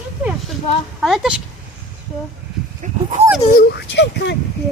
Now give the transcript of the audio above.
No to ja chyba. Ale też... O kurde, uciekaj!